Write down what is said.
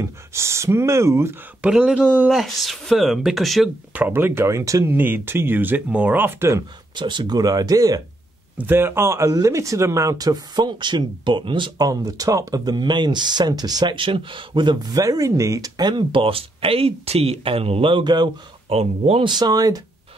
Smooth, but a little less firm because you're probably going to need to use it more often. So it's a good idea. There are a limited amount of function buttons on the top of the main center section with a very neat embossed ATN logo on one side.